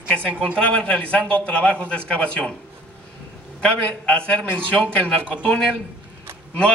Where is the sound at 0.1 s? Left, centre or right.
Left.